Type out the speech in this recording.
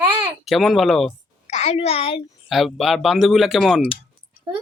কেমন ভালো? আর বান্ধবীগুলা কেমন?